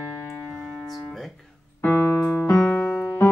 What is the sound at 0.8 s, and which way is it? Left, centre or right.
Guitar, centre.